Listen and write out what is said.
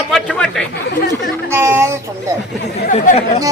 மொச்ச கொட்டை. சுண்டல்.